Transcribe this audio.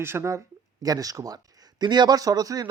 Commissioner Gyanesh Kumar. তিনি আবার সরাসরি।